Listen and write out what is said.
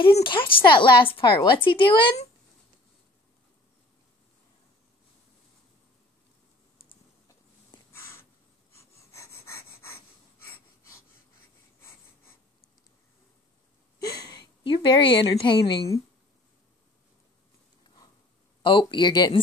I didn't catch that last part. What's he doing? You're very entertaining. Oh, you're getting